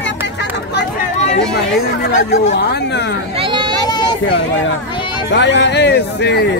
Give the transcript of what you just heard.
Imagínense la Giovanna. Qué barbaridad. Talla S.